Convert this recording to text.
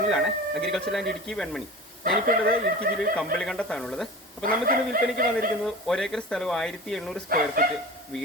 ാണ് agriculture land Idukki Venmony. ഞാനിപ്പോൾ ഉള്ളത് ഇടുക്കി ജില്ലയിൽ കമ്പിളികണ്ടത്താണുള്ളത്. അപ്പോൾ നമുക്കിന്ന് വിൽപ്പനയ്ക്ക് വന്നിരിക്കുന്നത് ഒരേക്കർ സ്ഥലവും 1800 സ്ക്വയർ ഫീറ്റ്.